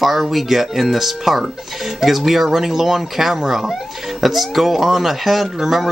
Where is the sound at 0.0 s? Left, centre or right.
Centre.